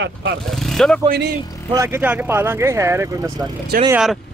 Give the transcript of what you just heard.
चलो कोई नहीं, थोड़ा आगे जाके ਪਾ ਲਾਂਗੇ, है कोई मसला नहीं। चलें यार।